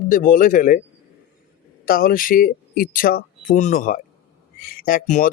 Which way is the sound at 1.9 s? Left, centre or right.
Left.